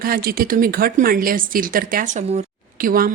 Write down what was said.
जिथे तुम्ही घट मांडले असतील तर त्यासमोर किंवा.